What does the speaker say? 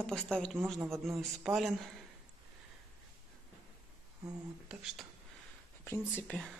Поставить можно в одну из спален. Вот, так что, в принципе,